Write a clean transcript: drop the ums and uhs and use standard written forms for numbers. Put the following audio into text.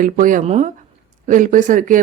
వెళ్ళిపోయాము. వెళ్ళిపోయేసరికి.